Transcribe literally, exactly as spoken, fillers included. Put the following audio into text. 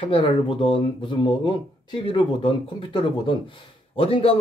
카메라를 보던 무슨 뭐 어? 티비를 보던 컴퓨터를 보던 어딘가.